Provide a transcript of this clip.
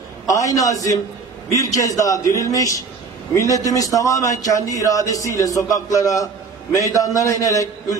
Aynı azim bir kez daha dirilmiş, milletimiz tamamen kendi iradesiyle sokaklara, meydanlara inerek.